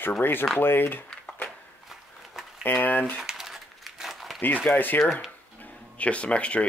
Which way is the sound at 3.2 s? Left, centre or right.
Centre.